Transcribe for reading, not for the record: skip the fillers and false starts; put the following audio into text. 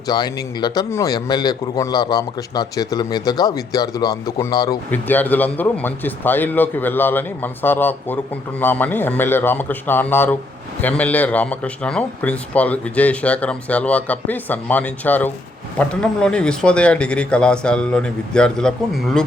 Joining లెటర్ను MLA Kurugondla Ramakrishna చేతుల మీదుగా విద్యార్థులు అందుకున్నారు. విద్యార్థులందరూ మంచి స్థాయిల్లోకి వెళ్లాలని మనసారా కోరుకుంటున్నామని ఎమ్మెల్యే రామకృష్ణ అన్నారు. ఎమ్మెల్యే రామకృష్ణను ప్రిన్సిపాల్ విజయశేఖరం శాల్వా కప్పి సన్మానించారు. పట్టణంలోని విశ్వోదయ డిగ్రీ కళాశాలలోని విద్యార్థులకు.